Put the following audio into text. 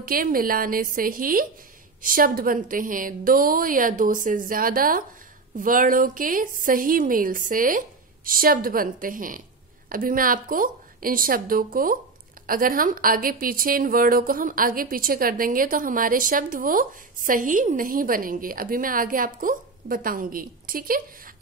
के मिलाने से ही शब्द बनते हैं। दो या दो से ज्यादा वर्णों के सही मेल से शब्द बनते हैं। अभी मैं आपको इन शब्दों को अगर हम आगे पीछे इन वर्डों को हम आगे पीछे कर देंगे तो हमारे शब्द वो सही नहीं बनेंगे। अभी मैं आगे आपको बताऊंगी, ठीक है।